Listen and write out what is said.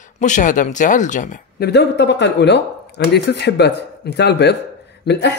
مشاهده ممتعة للجميع. نبداو بالطبقه الأولى. عندي 3 حبات نتاع البيض. من الأحسن.